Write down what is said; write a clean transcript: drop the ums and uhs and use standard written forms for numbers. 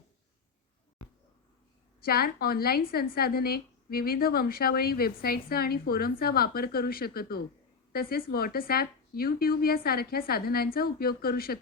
4. Online संसाधने. विविध वंशावळी वेबसाईटचा आणि फोरमचा वापर करू शकतो. तसेच व्हॉट्सॲप, यूट्यूब यासारख्या साधनांचा उपयोग करू शकतो.